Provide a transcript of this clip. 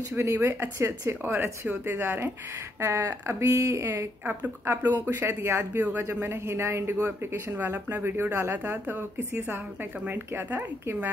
कुछ भी नहीं हुए, अच्छे अच्छे और अच्छे होते जा रहे हैं। अभी आप लोगों को शायद याद भी होगा, जब मैंने हिना इंडिगो एप्लीकेशन वाला अपना वीडियो डाला था तो किसी साहब ने कमेंट किया था कि।